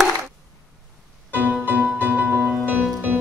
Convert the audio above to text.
(no speech)